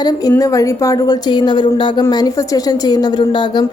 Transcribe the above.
ഇന്ന് വഴിപാടുകൾ ചെയ്യുന്നവരുണ്ടാകും, മാനിഫെസ്റ്റേഷൻ ചെയ്യുന്നവരുണ്ടാകും.